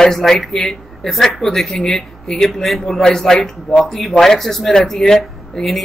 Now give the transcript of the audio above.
Light के effect को देखेंगे कि ये plane polarise light वाकई वाई एक्सिस में रहती है, यानी।